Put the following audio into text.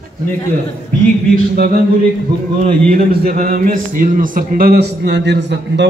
Мінекей, биік биік шыңдардан көрейік. Бүгінгі күні елімізде ғана емес, еліміздің сыртында да сіздің әндеріңізді тыңдап.